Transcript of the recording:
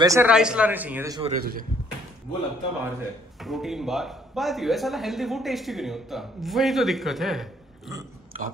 वैसे राइस लाने चाहिए थे शौर्य तुझे। वो लगता बाहर से प्रोटीन बार। बात ये है साला healthy food tasty क्यों नहीं होता? वही तो दिक्कत है।